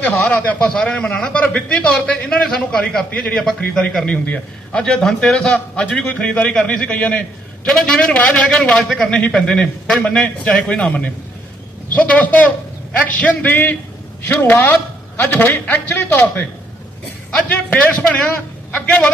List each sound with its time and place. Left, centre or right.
0.0 s a man's voice: centre
17.5 s a man's voice: centre